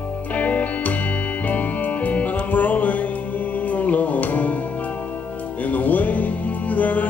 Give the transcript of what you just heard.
And I'm rolling along in the way that